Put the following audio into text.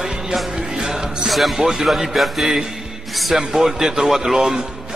Symbole de la liberté, symbole des droits de l'homme.